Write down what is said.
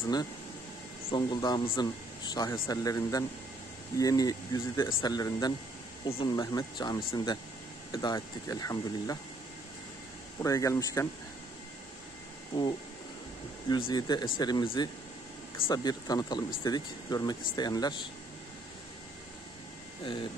Zonguldak'ımızın şaheserlerinden, yeni güzide eserlerinden Uzun Mehmet Camisi'nde eda ettik elhamdülillah. Buraya gelmişken bu güzide eserimizi kısa bir tanıtalım istedik. Görmek isteyenler.